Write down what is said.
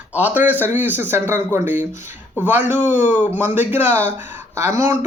Authorised service centre అనుకోండి, వాళ్ళు మన దగ్గర అమౌంట్.